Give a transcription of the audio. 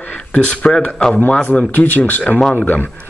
the spread of Muslim teachings among them.